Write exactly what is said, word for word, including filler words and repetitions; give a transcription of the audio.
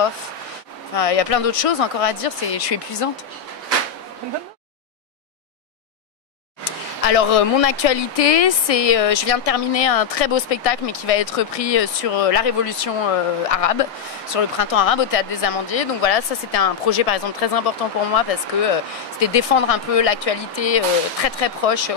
Enfin, il y a plein d'autres choses encore à dire, c'est, je suis épuisante. Alors euh, mon actualité, c'est euh, je viens de terminer un très beau spectacle mais qui va être repris euh, sur euh, la révolution euh, arabe, sur le printemps arabe au Théâtre des Amandiers. Donc voilà, ça c'était un projet par exemple très important pour moi parce que euh, c'était défendre un peu l'actualité euh, très très proche.